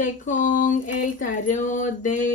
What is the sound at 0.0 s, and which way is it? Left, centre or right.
Speech, left.